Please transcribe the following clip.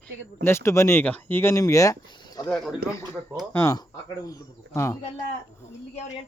Next ಬನ್ನಿ. ಈಗ ನಿಮಗೆ ಅದೇ ನೋಡಿ, ಇಲ್ಲೊಂದು ಬಿಡ್ಬೇಕು. ಆ ಕಡೆ ಒಂದು ಬಿಡ್ಬೇಕು. ಇಲ್ಲಿಗೆಲ್ಲ ಇಲ್ಲಿಗೆ ಅವ್ರು.